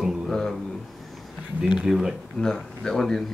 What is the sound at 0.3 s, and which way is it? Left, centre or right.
Speech, centre.